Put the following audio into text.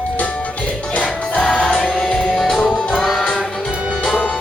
จิตแจ่มใส ทุกวันทุก